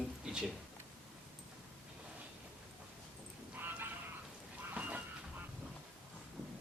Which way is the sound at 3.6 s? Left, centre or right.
Right.